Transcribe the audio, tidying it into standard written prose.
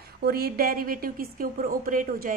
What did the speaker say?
और ये डेरिवेटिव किसके ऊपर ऑपरेट हो जाएगा?